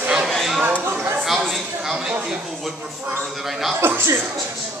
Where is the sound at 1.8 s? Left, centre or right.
Centre.